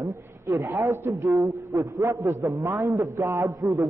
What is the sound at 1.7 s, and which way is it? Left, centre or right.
A man's voice, right.